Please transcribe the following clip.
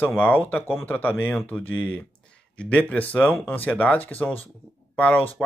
Alta, como tratamento de depressão, ansiedade, que são os para os quais.